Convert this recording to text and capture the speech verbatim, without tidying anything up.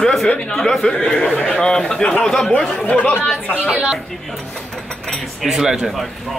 Good effort, good effort. Um, yeah, well done, boys. Well done. He's a legend.